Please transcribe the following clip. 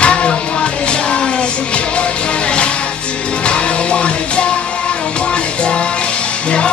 I don't wanna die, so you're gonna have to. I don't wanna die, I don't wanna die. No.